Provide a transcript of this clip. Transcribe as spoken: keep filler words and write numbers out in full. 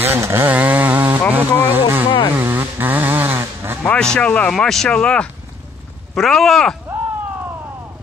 Pamukova Osman. Maşallah maşallah. Bravo.